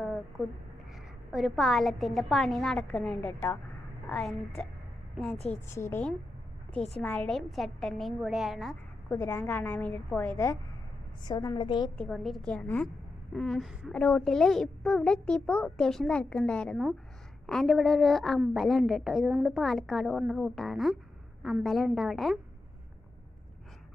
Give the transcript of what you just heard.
ഒരു പാലത്തിന്റെ പണി നടക്കുന്നുണ്ട് കേട്ടോ. ആൻഡ് ഞാൻ ചേച്ചിയുടെയും ചേച്ചിമാരുടെയും ചേട്ടന്റെയും കൂടെയാണ് കുതിരാൻ കാണാൻ വേണ്ടിയിട്ട് പോയത്. സോ നമ്മളിതേ എത്തിക്കൊണ്ടിരിക്കുകയാണ്. റോട്ടിൽ ഇപ്പോൾ ഇവിടെ എത്തിയപ്പോൾ അത്യാവശ്യം തിരക്കുണ്ടായിരുന്നു. ആൻഡ് ഇവിടെ ഒരു അമ്പലം ഉണ്ട് കേട്ടോ. ഇത് നമ്മുടെ പാലക്കാട് പോകുന്ന റൂട്ടാണ്. അമ്പലമുണ്ട് അവിടെ.